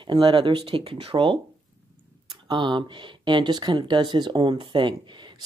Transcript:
and let others take control, and just kind of does his own thing.